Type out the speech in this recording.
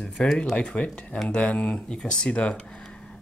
Very lightweight, and then you can see the